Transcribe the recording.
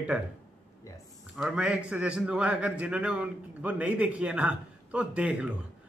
Yes. और मैं एक सजेशन दूंगा, अगर जिन्होंने वो नहीं देखी है ना तो देख लो।